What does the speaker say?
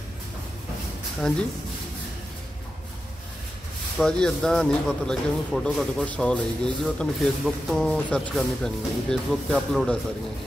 ہاں جی بھا جی، اداں نہیں پتہ لگیا اوہنوں، فوٹو گھٹو گھٹ 100 لئی گئی جی۔ اوہ تہانوں فیس بک توں سرچ کرنی پینی ہے جی، فیس بک تے اپلوڈ آ ساریاں جی۔